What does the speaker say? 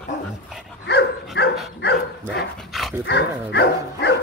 Đấy, tư thế này là đúng.